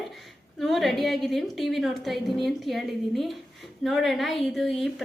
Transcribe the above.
ಹ್ಞೂ, ರೆಡಿಯಾಗಿದ್ದೀನಿ, ಟಿವಿ ನೋಡ್ತಾ ಇದ್ದೀನಿ ಅಂತ ಹೇಳಿದ್ದೀನಿ. ನೋಡೋಣ ಇದು ಈ.